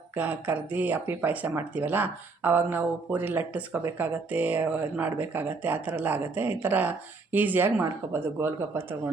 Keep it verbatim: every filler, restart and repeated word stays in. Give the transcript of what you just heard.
ಕರ್ದು ಅಪ್ಪಿ ಪಾಯಸ ಮಾಡ್ತೀವಲ್ಲ, ಆವಾಗ ನಾವು ಪೂರಿ ಲಟ್ಟಿಸ್ಕೋಬೇಕಾಗತ್ತೆ, ಇದು ಮಾಡಬೇಕಾಗತ್ತೆ, ಆ ಥರ ಎಲ್ಲ ಆಗುತ್ತೆ. ಈ ಥರ ಈಸಿಯಾಗಿ ಮಾಡ್ಕೊಬೋದು ಗೋಲ್ಗೊಪ್ಪ ತೊಗೊಂಡು.